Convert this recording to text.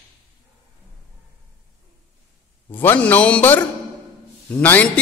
1 November 19।